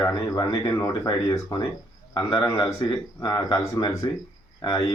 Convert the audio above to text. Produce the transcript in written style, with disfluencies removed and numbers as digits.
కానీ ఇవన్నిటిని నోటిఫైడ్ చేసుకొని అందరం కలిసిమెలిసి ఈ.